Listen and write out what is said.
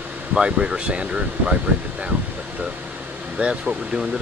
vibrator sander and vibrate it down. But that's what we're doing today.